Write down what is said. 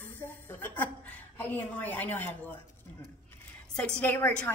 Heidi and Lori, I know how to look. So today we're trying.